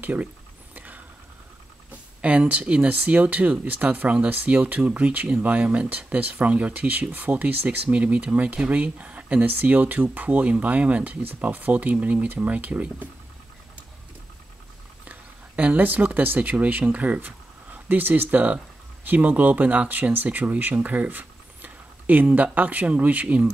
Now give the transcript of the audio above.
Mercury. And in the CO2, you start from the CO2 rich environment, that's from your tissue, 46 millimeter mercury, and the CO2 poor environment is about 40 millimeter mercury. And let's look at the saturation curve. This is the hemoglobin oxygen saturation curve. In the oxygen-rich